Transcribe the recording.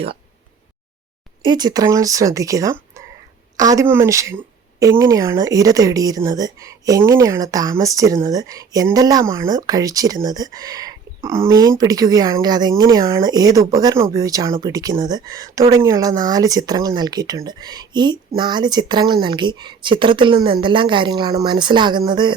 ഈ ചിത്രങ്ങൾ ശ്രദ്ധിക്കുക. ആദിമ മനുഷ്യൻ എങ്ങനെയാണ് ഇര തേടിയിരുന്നത്, എങ്ങനെയാണ് താമസിച്ചിരുന്നത്, എന്തെല്ലാമാണ് കഴിച്ചിരുന്നത്, മീൻ പിടിക്കുകയാണെങ്കിൽ അതെങ്ങനെയാണ്, ഏത് ഉപകരണം ഉപയോഗിച്ചാണ് പിടിക്കുന്നത് തുടങ്ങിയുള്ള 4 ചിത്രങ്ങൾ നൽകിയിട്ടുണ്ട്. ഈ 4 ചിത്രങ്ങൾ നൽകി ചിത്രത്തിൽ നിന്ന് എന്തെല്ലാം കാര്യങ്ങളാണ് മനസ്സിലാകുന്നത്.